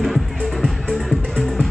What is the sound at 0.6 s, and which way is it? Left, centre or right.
Music, centre.